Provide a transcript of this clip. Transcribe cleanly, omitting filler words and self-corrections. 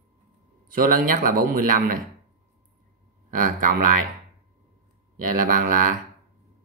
Số lớn nhất là 45 này. Cộng lại. Vậy là bằng là.